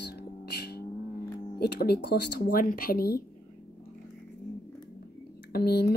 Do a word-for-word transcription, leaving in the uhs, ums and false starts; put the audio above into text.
which, which only cost one penny. I mean,